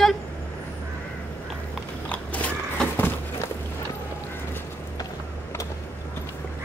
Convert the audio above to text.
চল।